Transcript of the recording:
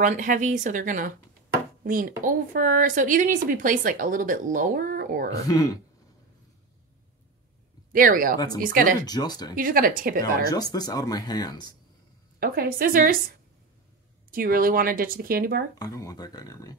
Front heavy, so they're gonna lean over. So it either needs to be placed like a little bit lower or... There we go. That's some good adjusting. You just gotta tip it better. Adjust this out of my hands. Okay, scissors. Do you really want to ditch the candy bar? I don't want that guy near me.